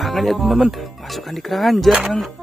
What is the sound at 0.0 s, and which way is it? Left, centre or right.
Speech, centre.